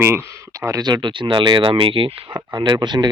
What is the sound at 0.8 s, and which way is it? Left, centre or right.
Speech, right.